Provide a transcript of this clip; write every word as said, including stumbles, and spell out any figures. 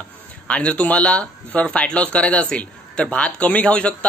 आणि जर तुम्हाला जर फॅट लॉस करायचा असेल तर भात कमी खाऊ शकता.